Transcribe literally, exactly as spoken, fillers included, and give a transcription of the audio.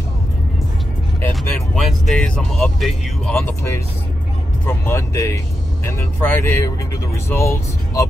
And then Wednesdays, I'm gonna update you on the plays from Monday. And then Friday, we're gonna do the results, up.